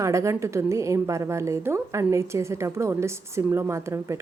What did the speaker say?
అడగంటుతుంది, ఏం పర్వాలేదు. అండ్ ఇది చేసేటప్పుడు ఓన్లీ సిమ్లో మాత్రమే.